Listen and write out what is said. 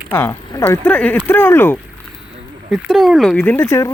ആ കണ്ടോ, ഇത്രയേ ഉള്ളൂ, ഇത്രയേ ഉള്ളൂ. ഇതിന്റെ.